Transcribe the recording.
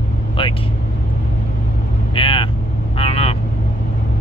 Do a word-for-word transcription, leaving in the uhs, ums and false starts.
Like, yeah, I don't know.